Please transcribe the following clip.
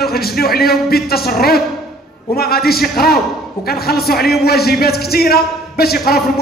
نجنيو عليهم بالتشرد وما غاديش يقراو، وكنخلصوا عليهم واجبات كثيرة باش يقراو في.